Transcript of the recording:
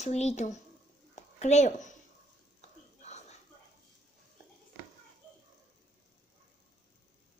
Azulito, creo.